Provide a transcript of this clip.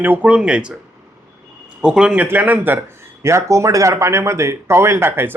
उकळून घ्यायचं. उकळून घेतल्यानंतर या कोमटगार पाण्यामध्ये टॉवेल टाकायचं.